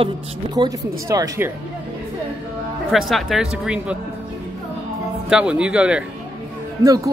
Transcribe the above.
I'll record it from the start here. Press that, there's the green button. That one, you go there. No, go.